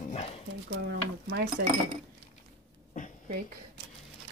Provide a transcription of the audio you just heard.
Okay, going on with my second brick.